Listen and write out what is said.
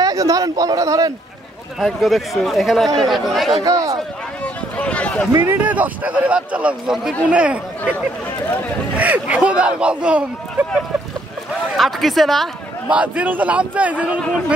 একজন ধরেন, পলোটা ধরেন। ভাগ্য দেখছো এখানে একটা মিনিটে 10টা করে বাচ্চা লোকজন, তুই কোনে খোদার কসম আটকিছে না। মা জিরো তো নামছে, জিরো কোন।